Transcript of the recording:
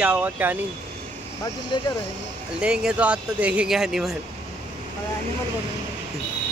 क्या होगा क्या नहीं। बाकी लेके रहेंगे। लेंगे तो आज तो देखेंगे एनिमल। और एनिमल बनेंगे।